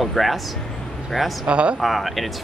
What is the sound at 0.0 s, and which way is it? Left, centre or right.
Speech, centre.